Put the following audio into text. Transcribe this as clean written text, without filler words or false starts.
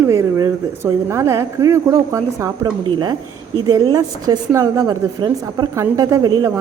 வேறு விழுது. ஸோ இதனால் கீழே கூட உட்காந்து சாப்பிட முடியல. இதெல்லாம் ஸ்ட்ரெஸ்னால தான் வருது ஃப்ரெண்ட்ஸ். அப்புறம் கண்டதை வெளியில்.